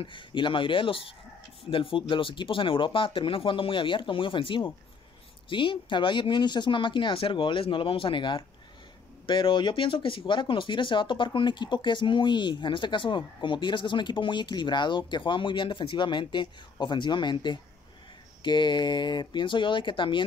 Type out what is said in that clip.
Y la mayoría de los equipos en Europa terminan jugando muy abierto, muy ofensivo. Sí, el Bayern Múnich es una máquina de hacer goles, no lo vamos a negar. Pero yo pienso que si jugara con los Tigres se va a topar con un equipo que es muy, en este caso como Tigres, que es un equipo muy equilibrado, que juega muy bien defensivamente, ofensivamente. Que pienso yo de que también